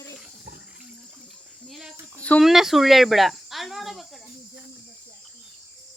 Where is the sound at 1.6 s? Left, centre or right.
Centre.